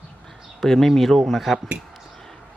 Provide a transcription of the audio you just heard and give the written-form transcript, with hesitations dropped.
ปืนไม่มีลูกนะครับ